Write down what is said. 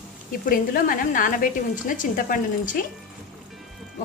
ఇప్పుడు ఇందులో మనం నానబెట్టి ఉంచిన చింతపండు నుంచి